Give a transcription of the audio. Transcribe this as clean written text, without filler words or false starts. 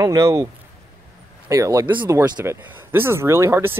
don't know. Here, look, this is the worst of it. This is really hard to see.